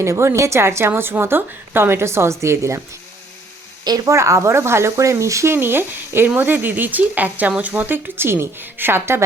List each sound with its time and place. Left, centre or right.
0.0 s a woman's voice: right
4.1 s a woman's voice: right
5.5 s speech: right